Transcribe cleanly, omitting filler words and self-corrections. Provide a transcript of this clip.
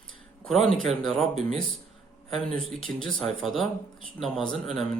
Kur'an-ı Kerim'de Rabbimiz henüz ikinci sayfada namazın öneminden.